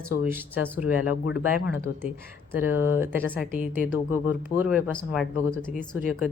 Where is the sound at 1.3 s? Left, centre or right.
Left.